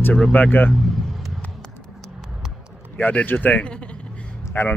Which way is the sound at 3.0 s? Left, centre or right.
Left.